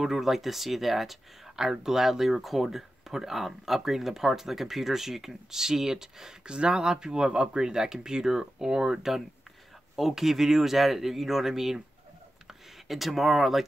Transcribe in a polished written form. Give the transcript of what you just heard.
Would like to see that. I would gladly record upgrading the parts of the computer so you can see it, because not a lot of people have upgraded that computer or done okay videos at it, if you know what I mean. And tomorrow I'd like